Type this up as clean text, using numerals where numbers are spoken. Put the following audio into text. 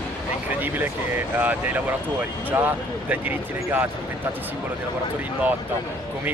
È incredibile che dei lavoratori già dai diritti negati, diventati simbolo dei lavoratori in lotta, come